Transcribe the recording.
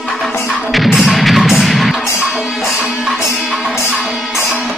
(no speech)